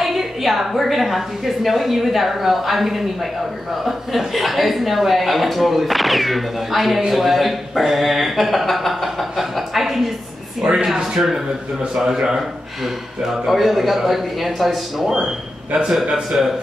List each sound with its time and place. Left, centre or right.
0.0 s speech: centre
10.6 s speech: centre
11.1 s speech: centre
15.7 s speech: centre